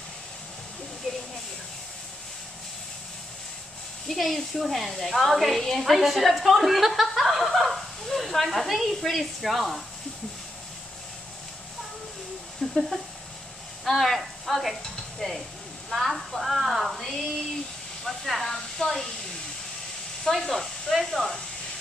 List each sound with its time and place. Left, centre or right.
4.1 s a woman's voice: centre
12.6 s a sound: centre
13.8 s speech: centre
15.9 s a woman's voice: centre
18.8 s speech: centre
20.2 s a woman's voice: centre